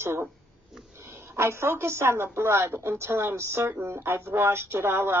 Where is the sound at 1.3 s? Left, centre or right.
Right.